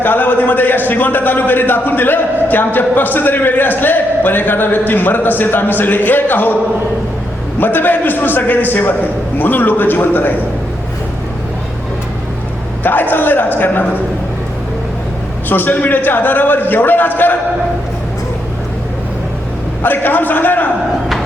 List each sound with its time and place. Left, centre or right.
0.0 s speech: left
7.6 s speech: left
12.8 s speech: left
15.4 s speech: left
19.8 s speech: left